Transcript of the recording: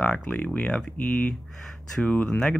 Exactly. We have e to the negative.